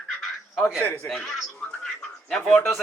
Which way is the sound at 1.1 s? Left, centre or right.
Centre.